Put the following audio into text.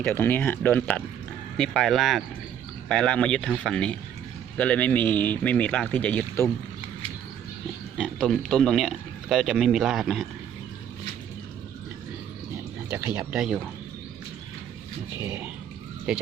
จากตรงนี้ฮะโดนตัดนี่ปลายรากมายึดทางฝั่งนี้ ก็เลยไม่มีรากที่จะยึดตุ้ม เนี่ยตุ้มตรงเนี้ยก็จะไม่มีรากนะฮะ เนี่ยจะขยับได้อยู่ โอเค